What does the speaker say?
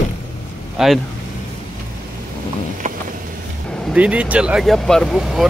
आए दीदी चला गया प्रभु।